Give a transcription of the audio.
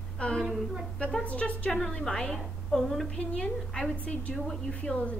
But that's just generally my own opinion. I would say do what you feel is